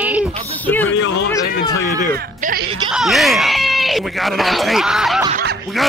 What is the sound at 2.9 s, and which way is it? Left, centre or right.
Speech, centre.